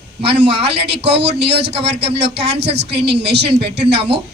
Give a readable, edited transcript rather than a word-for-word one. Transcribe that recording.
మనము ఆల్రెడీ కోవూరు నియోజకవర్గంలో cancer screening machine పెట్టున్నాము.